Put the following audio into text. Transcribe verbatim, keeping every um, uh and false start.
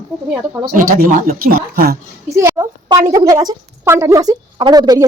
তুমি এত ফরমাস। এটা দে মা, লক্ষ্মী মা। হ্যাঁ। পিসি, পান নিতে ভুলে গেছে, পানটা নিয়ে আসি, আবার রোদ বেরিয়ে।